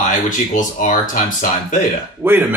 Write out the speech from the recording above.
which equals r times sine theta. Wait a minute.